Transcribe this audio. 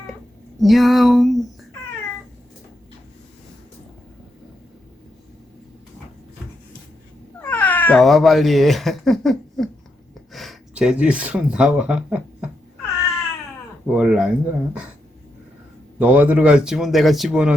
냐옹. 나와 빨리. 제주 있으면 나와. 몰라. 너가 들어갈지면 내가 집어넣.